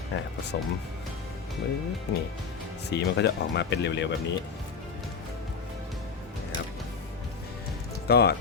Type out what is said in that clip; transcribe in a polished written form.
ผสม นี่สีมันก็จะออกมาเป็นเหลวๆแบบนี้ นะครับ ก็